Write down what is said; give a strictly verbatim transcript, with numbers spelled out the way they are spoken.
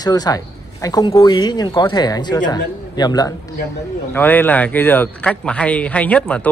Sơ sẩy, anh không cố ý nhưng có thể anh sơ sẩy, nhầm lẫn. Nhầm lẫn nhiều. Đó nên là bây giờ cách mà hay hay nhất mà tôi.